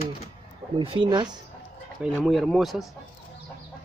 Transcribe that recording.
Muy finas, gallinas muy hermosas.